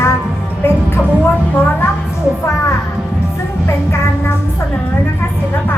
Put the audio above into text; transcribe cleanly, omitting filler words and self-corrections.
เป็นขบวนหมอลำฟูฟ้า ซึ่งเป็นการนำเสนอนะคะศิลปะ